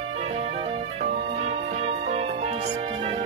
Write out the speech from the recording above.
Crispy.